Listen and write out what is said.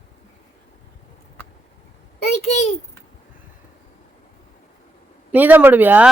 நீ தான் போடுவியா?